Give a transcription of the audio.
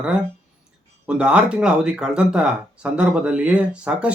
ಒಂದು 6 ತಿಂಗಳ ಅವಧಿ ಕಳೆದಂಥ ಸಂದರ್ಭದಲ್ಲಿಯೇ ಸಾಕಷ್ಟು.